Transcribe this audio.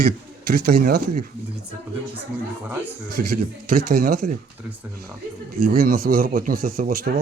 300 генераторів? Дивіться, подивитись мою декларацію. Скільки? 300 генераторів? 300 генераторів. І ви на свою зарплатню все це влаштували?